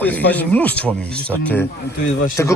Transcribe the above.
Jest mnóstwo miejsca, ty. Tu jest właśnie Tego.